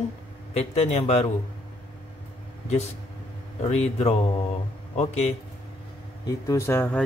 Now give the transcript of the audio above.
Pattern yang baru. Just redraw. Okey. Itu sahaja.